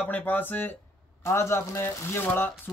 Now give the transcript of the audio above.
अपने पास आज आपने ये वाला।